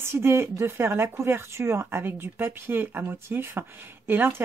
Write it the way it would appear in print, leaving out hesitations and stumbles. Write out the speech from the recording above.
Décidé de faire la couverture avec du papier à motif et l'intérieur.